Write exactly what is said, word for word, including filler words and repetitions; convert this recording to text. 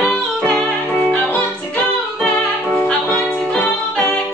Go back, I want to go back, I want to go back.